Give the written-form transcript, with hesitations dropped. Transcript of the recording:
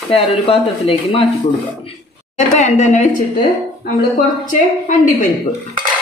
വേറൊരു പാത്രത്തിലേക്ക് മാറ്റി കൊടുക്കാം. പാൻ തന്നെ വെച്ചിട്ട് നമ്മൾ കുറച്ച് അണ്ടിപ്പരിപ്പ്.